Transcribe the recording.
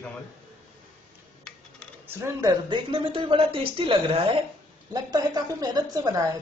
सुरेंद्र, देखने में तो ये बड़ा टेस्टी लग रहा है, लगता है काफी मेहनत से बनाया है।